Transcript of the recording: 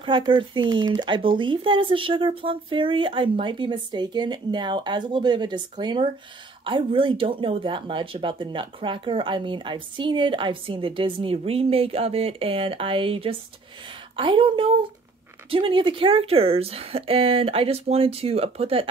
Nutcracker themed. I believe that is a Sugarplum Fairy. I might be mistaken. Now, as a little bit of a disclaimer, I really don't know that much about the Nutcracker. I mean, I've seen it. I've seen the Disney remake of it, and I don't know too many of the characters, and I just wanted to put that